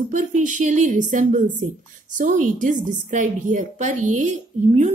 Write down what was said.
Superficially resembles it. So it is described here. पर ये immune